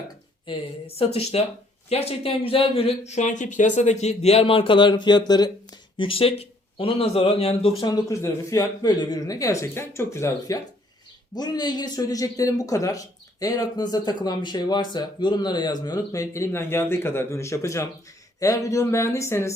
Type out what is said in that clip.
Satışta. Gerçekten güzel bir ürün. Şu anki piyasadaki diğer markaların fiyatları yüksek. Ona nazaran yani 99 lira bir fiyat böyle bir ürüne gerçekten çok güzel bir fiyat. Bu ürünle ilgili söyleyeceklerim bu kadar. Eğer aklınıza takılan bir şey varsa yorumlara yazmayı unutmayın. Elimden geldiği kadar dönüş yapacağım. Eğer videomu beğendiyseniz